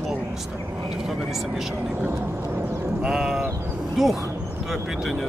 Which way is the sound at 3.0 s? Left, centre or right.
Centre.